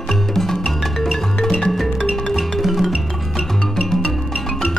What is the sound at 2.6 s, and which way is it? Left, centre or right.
Music, centre.